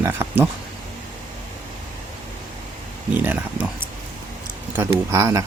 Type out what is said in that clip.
นะครับเนาะ นี่นะครับเนาะ ก็ดูพระนะ